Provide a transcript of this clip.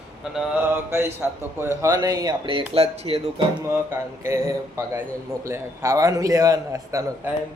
અને કઈ સાથ તો કોઈ હ નહીં, આપણે એકલા જ છીએ દુકાનમાં, કારણ કે પગાજીને મોકલ્યા ખાવાનું લેવા, નાસ્તાનો ટાઈમ.